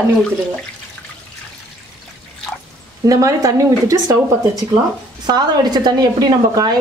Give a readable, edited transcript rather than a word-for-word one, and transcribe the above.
தண்ணி ஊற்றிடுங்க. இந்த மாதிரி தண்ணி ஊற்றிட்டு ஸ்டவ் பற்ற வச்சுக்கலாம். சாதம் வடித்த தண்ணி எப்படி நம்ம காய